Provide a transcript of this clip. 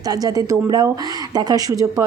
যাতে তোমরাও দেখার সুযোগ পাও।